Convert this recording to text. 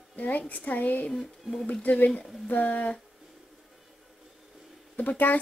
The next time we'll be doing the Pagani.